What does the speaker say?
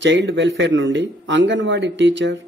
Child welfare నుండి anganwadi teacher.